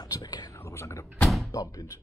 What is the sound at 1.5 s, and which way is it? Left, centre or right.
Speech, left.